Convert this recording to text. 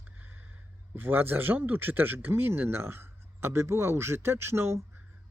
Władza rządu czy też gminna, aby była użyteczną,